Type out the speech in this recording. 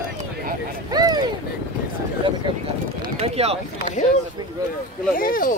Thank y'all. Good luck, man.